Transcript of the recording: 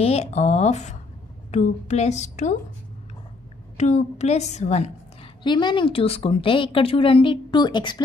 A of 2 plus 2, 2 plus 1. Remaining చూసుకుంటే ఇక్కడ చూడండి, 2 ఎక్స్.